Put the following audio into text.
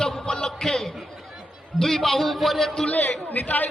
উপলক্ষে দুই বাহু উপরে তুলে নিতাই।